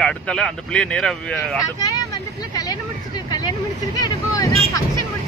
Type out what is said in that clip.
அடுத்தால அந்த பிள்ளைய நேரா அந்த சகாயம் அந்த பிள்ளை கல்யாணம் முடிச்சிருக்கு, என்னமோ ஏதோ ஃபங்க்ஷன்.